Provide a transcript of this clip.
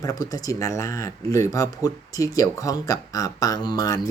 พระพุทธชินราช หรือพระพุทธที่เกี่ยวข้องกับปางมาร